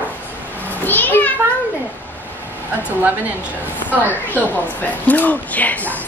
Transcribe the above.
We found it. That's 11 inches. Oh, they'll both fit. No, yes.